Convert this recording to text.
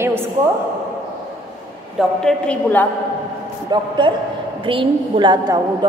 उसको doctor green बुलाता हूँ।